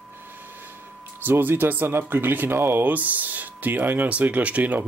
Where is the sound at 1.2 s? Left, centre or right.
Right.